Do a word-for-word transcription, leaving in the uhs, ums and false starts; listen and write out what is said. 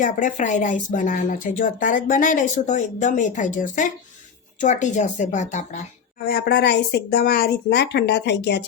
આપણે fry rice બનાવવાનો છે. જો અત્યારે જ બનાવી લઈશું તો એકદમ એ થઈ જશે, ચોંટી જશે ભાત આપણા. હવે આપણા રાઈસ એકદમ આ રીતના ઠંડા થઈ ગયા છે.